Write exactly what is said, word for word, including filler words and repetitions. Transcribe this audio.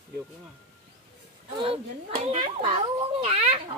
Dục nó mà. Con ngắn bự quá nhỉ.